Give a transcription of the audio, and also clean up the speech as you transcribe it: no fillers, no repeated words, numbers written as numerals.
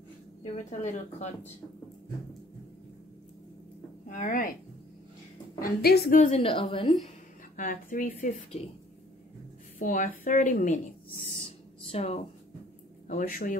Give it a little cut. All right, and this goes in the oven at 350 for 30 minutes. So I will show you.